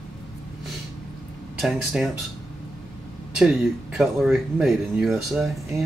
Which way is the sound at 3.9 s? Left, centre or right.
Centre.